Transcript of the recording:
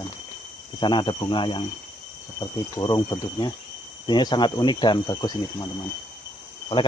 Di sana ada bunga yang seperti burung bentuknya. Ini sangat unik dan bagus ini teman-teman. Oleh